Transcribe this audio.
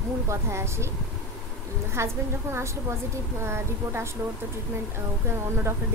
মূল কথায় আসি। হাজব্যান্ড যখন আসলো, পজিটিভ রিপোর্ট আসলো, ওর তো ট্রিটমেন্ট, ওকে অন্য ডক্টর।